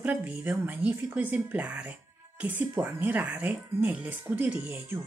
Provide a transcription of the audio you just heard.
Sopravvive un magnifico esemplare che si può ammirare nelle scuderie.